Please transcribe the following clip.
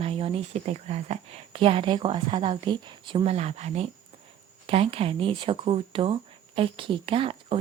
ようにしてください。ဂေဟာထဲကိုအစားအသောက်တွေယူမလာပါနဲ့။玄関に食堂駅が。